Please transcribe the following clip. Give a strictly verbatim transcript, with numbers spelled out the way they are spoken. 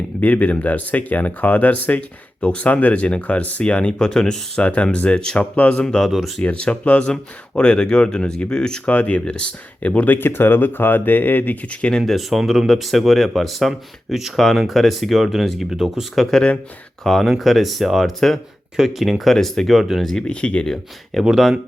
Bir birim dersek, yani K dersek doksan derecenin karşısı yani hipotenüs, zaten bize çap lazım, daha doğrusu yarıçap lazım. Oraya da gördüğünüz gibi üç K diyebiliriz. E buradaki taralı K D E dik üçgeninde son durumda Pisagor yaparsam üç K'nın karesi gördüğünüz gibi dokuz K kare, K'nın karesi artı kök ikinin karesi de gördüğünüz gibi iki geliyor. E buradan